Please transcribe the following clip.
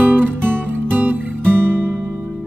(no speech)